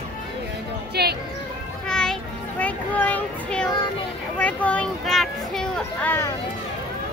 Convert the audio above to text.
Jake. Hi, we're going back to.